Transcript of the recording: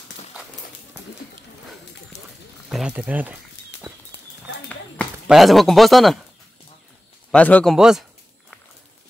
Espérate, espérate. ¿Para allá se fue con vos, Tona? ¿Para allá se fue con vos?